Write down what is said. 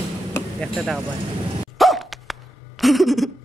দেখতে থাকবা।